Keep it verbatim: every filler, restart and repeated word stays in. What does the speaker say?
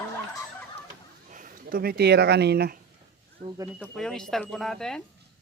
Tumitira kanina. So ganito po yung style po natin.